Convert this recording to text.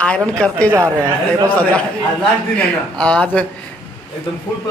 Iron करते जा रहे हैं एकदम सजा। आज लास्ट दिन है ना, आज एकदम फुल।